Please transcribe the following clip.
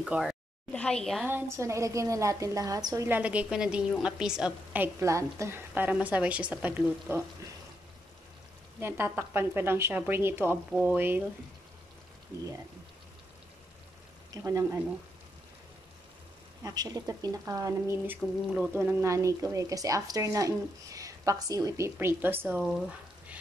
Ayan. So, nailagay na natin lahat. So, ilalagay ko na din yung a piece of eggplant para masabay siya sa pagluto. Then, tatakpan ko lang siya. Bring it to a boil. Ayan. Lagyan ko ng ano. Actually, ito pinaka namimiss kong luto ng nanay ko eh. Kasi after na paksiw ipiprito. So,